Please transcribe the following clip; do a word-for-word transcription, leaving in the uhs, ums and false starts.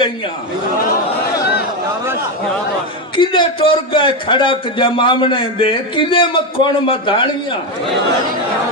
गईयां। किदे टुर गए खड़क जमावने दे, किदे मक्खण मधानियां।